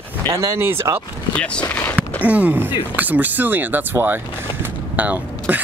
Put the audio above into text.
And then he's up? Yes. Dude. Because I'm resilient, that's why. Ow.